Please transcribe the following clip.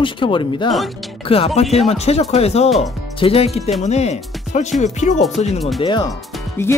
시켜버립니다. 그 아파트에만 최적화해서 제작했기 때문에 설치 후에 필요가 없어지는 건데요. 이게